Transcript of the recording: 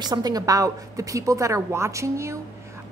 Something about the people that are watching you.